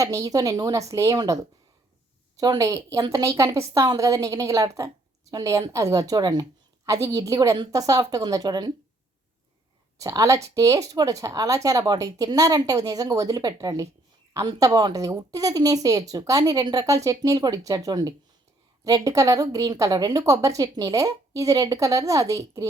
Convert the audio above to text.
నెయ్యితోనే నూనె అసలు ఏమి ఉండదు. చూడండి ఎంత నెయ్యి కనిపిస్తూ ఉంది కదా, నిగనిగలాడుతా చూడండి. అదిగో చూడండి, అది ఇడ్లీ కూడా ఎంత సాఫ్ట్గా ఉందో చూడండి. చాలా టేస్ట్ కూడా చాలా చాలా బాగుంటుంది. తిన్నారంటే నిజంగా వదిలిపెట్టరండి, అంత బాగుంటుంది. ఉట్టిదే తినేసేయచ్చు. కానీ రెండు రకాల చట్నీలు కూడా ఇచ్చాడు చూడండి, red colour, green colour, రెండు కొబ్బరి చట్నీలే. ఇది రెడ్ కలర్, అది గ్రీన్.